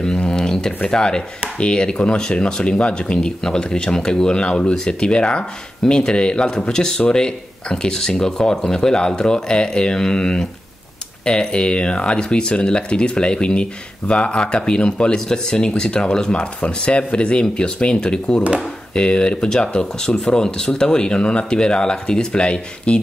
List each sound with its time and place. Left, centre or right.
0.0 s a sound: left
0.8 s speech: centre
16.6 s speech: left